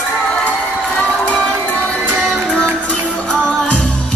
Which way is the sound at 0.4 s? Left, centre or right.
Left.